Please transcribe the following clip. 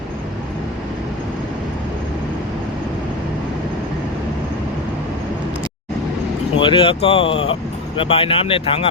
หัวเรือก็ ระบายน้ำในถัง